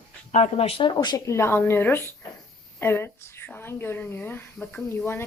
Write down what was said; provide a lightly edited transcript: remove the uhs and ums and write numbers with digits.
Arkadaşlar, o şekilde anlıyoruz. Evet, şu an görünüyor. Bakın yuva ne